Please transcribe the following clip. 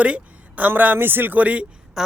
আমরা মিছিল করি।